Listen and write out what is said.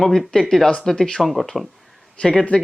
ভিত্তিক একটি রাজনৈতিক সংগঠন, সেক্ষেত্রে।